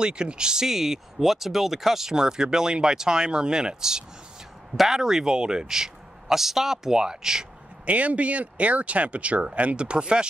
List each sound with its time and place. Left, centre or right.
0.0 s speech: right
7.8 s speech: right